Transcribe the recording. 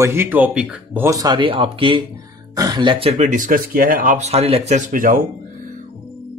वही टॉपिक बहुत सारे आपके लेक्चर पे डिस्कस किया है, आप सारे लेक्चर्स पे जाओ।